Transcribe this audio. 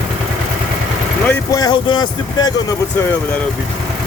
No i pojechoł do nastympnego, no bo co jŏ bydã robić?